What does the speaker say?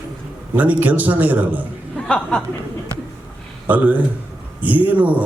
ನನಗೆ ಕೆಲಸನೇ ಇರಲ್ಲ ಅಲ್ವೇ? ಏನು?